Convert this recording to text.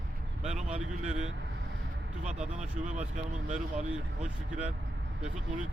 Merhum Ali Gülleri, TÜFAD Adana Şube Başkanımız merhum Ali Hoşfikirel ve futbol.